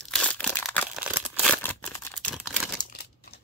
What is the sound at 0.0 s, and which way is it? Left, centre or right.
Crumpling, centre.